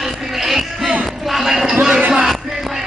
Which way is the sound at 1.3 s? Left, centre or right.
Centre.